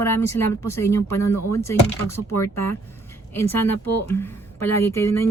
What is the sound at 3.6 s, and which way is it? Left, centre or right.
Speech, left.